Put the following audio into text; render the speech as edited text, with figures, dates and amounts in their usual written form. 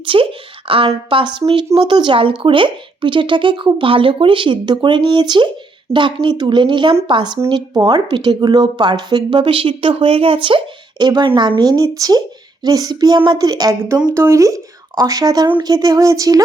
আর 5 minute মতো জাল করে পিঠেটাকে খুব ভালো করে সিদ্ধ করে নিয়েছি। ঢাকনি তুলে নিলাম। 5 মিনিট পর পিঠেগুলো পারফেক্টভাবে সিদ্ধ হয়ে গেছে। এবার নামিয়ে নিচ্ছি। রেসিপি আমাদের একদম তৈরি। অসাধারণ খেতে হয়েছিল।